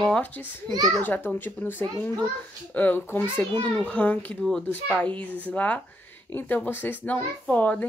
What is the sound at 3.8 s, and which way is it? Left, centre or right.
Speech, left.